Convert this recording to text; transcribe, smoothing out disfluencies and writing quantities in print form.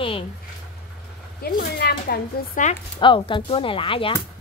95 cần cưa sắt. Ồ, cần cưa này lạ vậy?